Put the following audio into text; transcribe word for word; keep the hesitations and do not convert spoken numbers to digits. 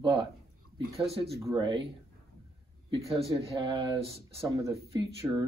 But because it's gray, because it has some of the features.